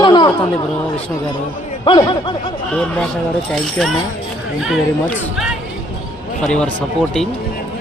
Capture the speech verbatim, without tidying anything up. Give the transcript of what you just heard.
పడుతుంది బ్రో విష్ణు గారు. పీర్ భాష గారు, thank you అన్న, thank you very much for your supporting.